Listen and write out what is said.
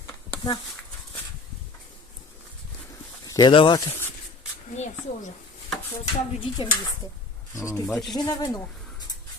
На. Ще давати? Ні, все вже. Я оставлю дітям їсти. Що ж тут О, бачиш. Тобі на вино.